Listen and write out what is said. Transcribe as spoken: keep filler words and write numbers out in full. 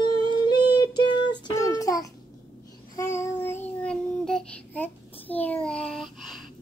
Little star. How I wonder what you are.